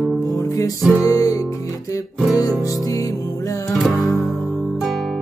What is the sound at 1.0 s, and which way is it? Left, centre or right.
Music, left.